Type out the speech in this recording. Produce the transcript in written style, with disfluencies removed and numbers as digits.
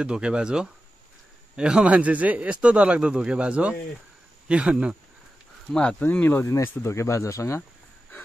धोकेबाज हो यो मान्छे चाहिँ, यस्तो डरलाग्दो धोकेबाज हो, के भन्नु, म हात पनि मिलाउँदिनँ यस्तो धोकेबाजहरूसँग।